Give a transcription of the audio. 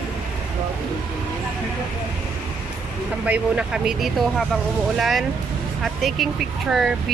Tambay muna kami dito habang umuulan at taking picture.